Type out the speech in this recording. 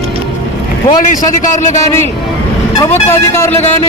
Police అధికారులు కానీ, ప్రభుత్వ అధికారులు కానీ.